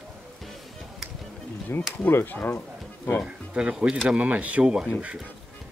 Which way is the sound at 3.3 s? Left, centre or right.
Right.